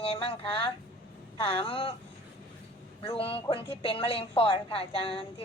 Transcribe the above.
ไงมั่งคะ ถาม ลุงคนที่เป็นมะเร็งปอดค่ะอาจารย์ที่